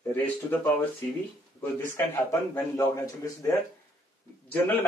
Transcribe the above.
Raised to the power CV, because this can happen when log natural is there. General.